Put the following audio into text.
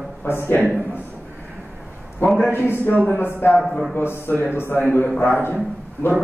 Paskelbiamas. Konkrečiai skelbdamas pertvarkos Sovietų Sąjungoje pradžią,